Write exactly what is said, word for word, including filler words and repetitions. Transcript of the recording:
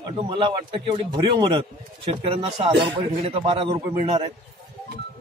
आणि मला वाटतं की एवढी भरीव मदत शेतकऱ्यांना सहा हजार रुपये ठिकाणी तर बारा हजार रुपये मिळणार आहेत.